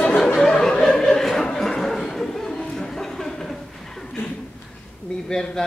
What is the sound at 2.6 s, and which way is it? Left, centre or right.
Chuckle, centre.